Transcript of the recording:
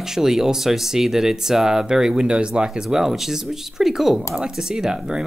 Actually also see that it's very Windows-like as well, which is pretty cool. I like to see that very much.